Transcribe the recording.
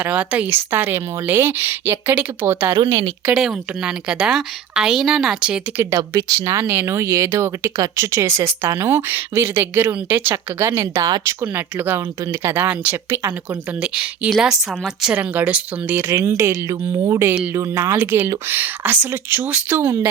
తర్వాత ఇస్తారేమోలే, ఎక్కడికి పోతారు, నేను ఇక్కడే ఉంటున్నాను కదా, అయినా నా చేతికి డబ్బు ఇచ్చినా నేను ఏదో ఒకటి ఖర్చు చేసేస్తాను, వీరి దగ్గర ఉంటే చక్కగా నేను దాచుకున్నట్లుగా ఉంటుంది కదా అని చెప్పి అనుకుంటుంది. ఇలా సంవత్సరం గడుస్తుంది, 2 ఏళ్ళు, 3 ఏళ్ళు, 4 ఏళ్ళు, అసలు చూస్తూ.